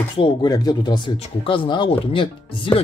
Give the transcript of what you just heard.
К слову говоря, где тут расцветочка указана? А вот у меня зеленый.